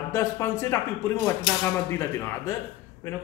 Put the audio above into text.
7500ට අපි උපරිම වටිනාකමක් දීලා තියෙනවා. අද.